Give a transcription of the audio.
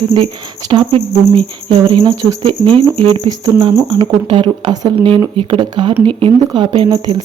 Stop it భూమి, ఎవరైనా చూస్తే నేను ఏడిపిస్తున్నాను అనుకుంటారు. అసలు నేను ఇక్కడ కార్ని ఎందుకు ఆపానో తెలుసా?